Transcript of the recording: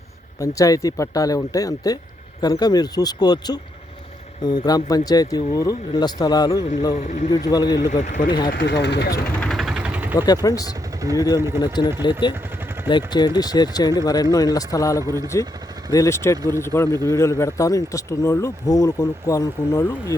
పంచాయతీ పట్టాలే ఉంటాయి అంతే. కనుక మీరు చూసుకోవచ్చు. గ్రామ పంచాయతీ ఊరు, ఇళ్ల స్థలాలు, ఇండ్లు ఇండివిజువల్గా ఇల్లు కట్టుకొని హ్యాపీగా ఉండొచ్చు. ఓకే ఫ్రెండ్స్, ఈ వీడియో మీకు నచ్చినట్లయితే లైక్ చేయండి, షేర్ చేయండి. మరెన్నో ఇళ్ల స్థలాల గురించి, రియల్ ఎస్టేట్ గురించి కూడా మీకు వీడియోలు పెడతాను. ఇంట్రెస్ట్ ఉన్నోళ్ళు, భూములు కొనుక్కోవాలనుకున్న వాళ్ళు ఈ